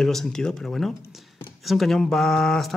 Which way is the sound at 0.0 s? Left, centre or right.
Centre.